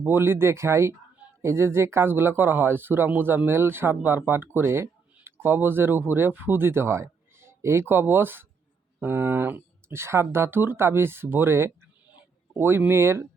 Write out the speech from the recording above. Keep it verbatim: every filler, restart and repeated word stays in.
বলি দেখাই। এই যে যে কাজগুলো করা হয়, সূরা মুজাম্মেল সাতবার পাঠ করে কবজের উপরে ফু দিতে হয়। এই কবজ সাত ধাতুর তাবিজ ভরে ওই মেয়ের।